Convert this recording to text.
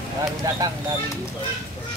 Baru datang dari.